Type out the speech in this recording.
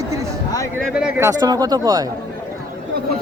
Customer কত কয়?